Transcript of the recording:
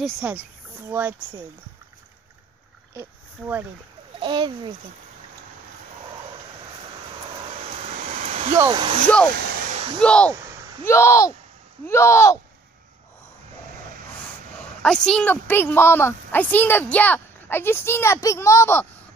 This has flooded. It flooded everything. Yo, yo, yo, yo, yo! I seen the big mama. I seen the, yeah, I just seen that big mama.